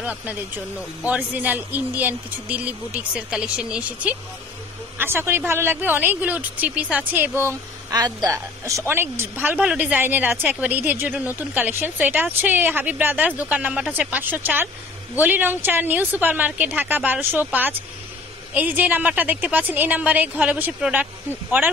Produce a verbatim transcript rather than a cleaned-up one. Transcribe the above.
আপনাদের জন্য original Indian কিছু দিল্লি বুটিক্সের কালেকশন নিয়ে এসেছি। আশা করি ভালো লাগবে। অনেকগুলো থ্রি পিস আছে এবং অনেক ভালো ভালো ডিজাইনের আছে, একেবারে ঈদের জন্য নতুন কালেকশন। তো এটা হচ্ছে হাবিব ব্রাদার্স, দোকান নাম্বারটা হচ্ছে পাঁচশো চার, গলি নং চার, new super market, Dhaka বারোশো পাঁচ। এই যে নাম্বারটা দেখতে পাচ্ছেন, এই নাম্বারে ঘরে বসে প্রোডাক্ট অর্ডার।